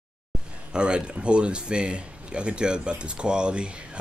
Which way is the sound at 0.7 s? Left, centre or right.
Centre.